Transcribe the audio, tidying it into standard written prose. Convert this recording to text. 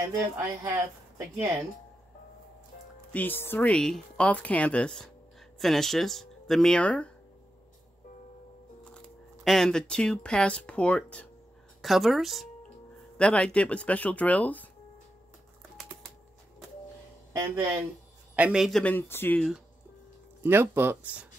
And then I have, again, these three Offcanvas finishes, the mirror and the two passport covers that I did with special drills. And then I made them into notebooks.